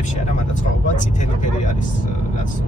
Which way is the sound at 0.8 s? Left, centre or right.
Left.